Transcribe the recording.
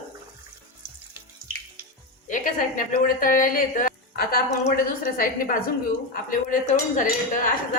एका साईडने आपले वडे तळलेले आहेत. आता आपण वडे दुसऱ्या साईडने भाजून घेऊ. आपले वडे तळून झालेले आहेत. असे.